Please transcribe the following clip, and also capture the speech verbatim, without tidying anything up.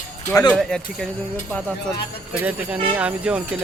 किंवा या ठिकाणी तुम्ही जर पाहत असाल तर या ठिकाणी आम्ही जेवण केलं.